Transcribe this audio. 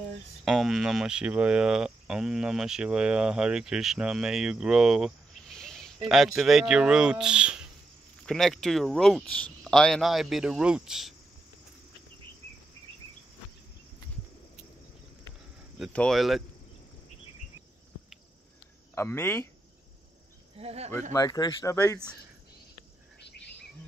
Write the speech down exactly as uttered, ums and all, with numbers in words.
Om Namah Shivaya, Om Namah Shivaya, Hare Krishna, may you grow. Activate your roots. Connect to your roots. I and I be the roots. The toilet. A me with my Krishna beads.